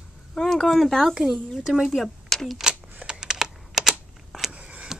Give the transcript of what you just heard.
I'm gonna go on the balcony, but there might be a big.